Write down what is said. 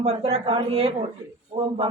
பத்திரகாளியே போற்றி. ஓம்.